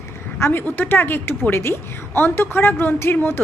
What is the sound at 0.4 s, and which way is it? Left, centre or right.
A woman's voice, left.